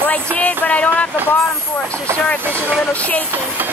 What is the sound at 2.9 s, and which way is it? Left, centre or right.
Music, left.